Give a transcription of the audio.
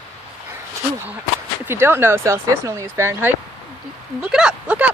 Too hot. If you don't know Celsius and only use Fahrenheit, look it up. Look up.